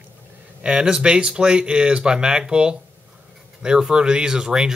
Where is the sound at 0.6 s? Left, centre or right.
Centre.